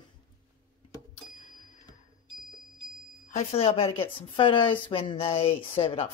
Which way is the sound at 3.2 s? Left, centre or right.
Left.